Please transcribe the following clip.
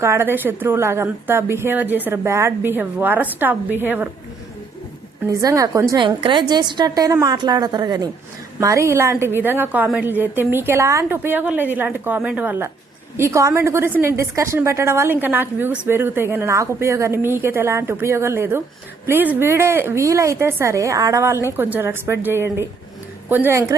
ఆడదే శత్రువు లాగా అంత బిహేవియర్ చేశారు. Bad behaviour, worst of behaviour. నిజంగా కొంచెం ఎంకరేజ్ చేసేటట్టయినా మాట్లాడతారు కానీ మరి ఇలాంటి విధంగా కామెంట్లు చేస్తే మీకు ఎలాంటి ఉపయోగం లేదు ఇలాంటి కామెంట్ వల్ల. ఈ కామెంట్ గురించి నేను డిస్కషన్ పెట్టడం వల్ల ఇంకా నాకు వ్యూస్ పెరుగుతాయి కానీ నాకు ఉపయోగాన్ని, మీకైతే ఎలాంటి ఉపయోగం లేదు. ప్లీజ్ వీలైతే సరే ఆడవాళ్ళని కొంచెం రెస్పెక్ట్ చేయండి, కొంచెం ఎంకరేజ్.